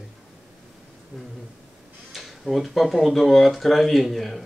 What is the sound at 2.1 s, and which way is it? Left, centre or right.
Speech, centre.